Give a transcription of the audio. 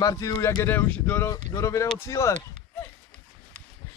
Martinu, jak jede už do rovinného cíle.